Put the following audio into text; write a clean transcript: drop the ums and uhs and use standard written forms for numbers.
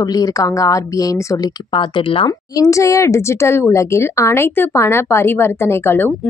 சொல்லியிருக்காங்க ஆர்பிஐன்னு சொல்லி பார்த்துடலாம். இன்றைய டிஜிட்டல் உலகில் அனைத்து பண பரிவர்த்தனைகளும்